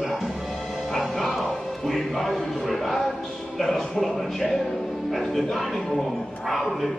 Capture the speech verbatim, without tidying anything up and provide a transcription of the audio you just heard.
And now, we invite you to relax. Let us pull up a chair as the dining room proudly.